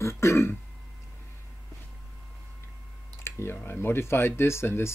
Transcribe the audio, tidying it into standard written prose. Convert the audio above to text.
Here I modified this, and this